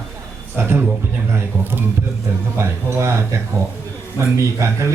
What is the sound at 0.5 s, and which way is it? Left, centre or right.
Speech, right.